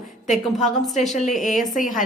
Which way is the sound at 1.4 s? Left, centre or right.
Left.